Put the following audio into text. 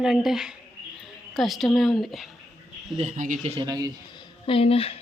అంటే కష్టమే ఉంది. ఇదే నాకు ఇచ్చేసి అలాగే. అయినా.